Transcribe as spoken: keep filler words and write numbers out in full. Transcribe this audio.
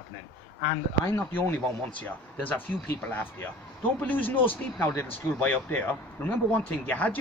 Happening. And I'm not the only one wants you. There's a few people after you. Don't be losing no sleep now, little schoolboy up there. Remember one thing, you had your